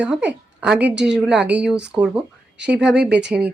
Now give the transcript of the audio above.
হবে, আগের জিনিসগুলো আগে ইউজ করব, সেইভাবেই বেছে নিচ্ছি।